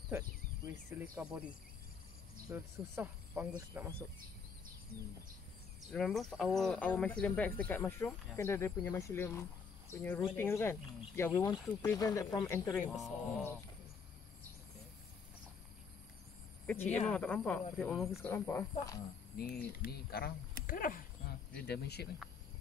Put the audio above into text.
With silica body. So susah fungus nak masuk. Remember our mycelium bags dekat mushroom? Kan dia ada punya mycelium punya rooting tu kan? Yeah, we want to prevent that from entering. Oh. Kecil memang tak nampak. Tengok bagus tak nampak lah. Ha, ni karang. Karang. Ha, ni diamond shape ni.